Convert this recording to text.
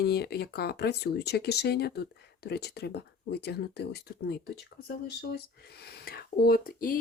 Яка працююча кишеня. Тут, до речі, треба витягнути, ось тут ниточка залишилась. От, і